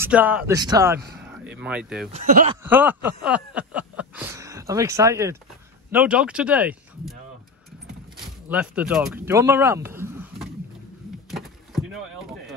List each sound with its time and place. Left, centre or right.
0.0 s speech: centre
1.1 s a sound: centre
2.1 s speech: right
2.6 s speech: centre
8.5 s speech: centre
11.2 s a sound: centre